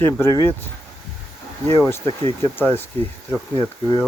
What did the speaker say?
Всім привіт! Є ось такий китайський трьохнитковий.